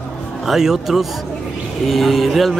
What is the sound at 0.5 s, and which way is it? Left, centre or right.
Speech, centre.